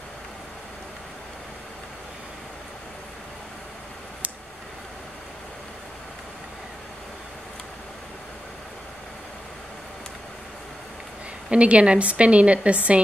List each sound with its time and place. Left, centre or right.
11.5 s a woman's voice: right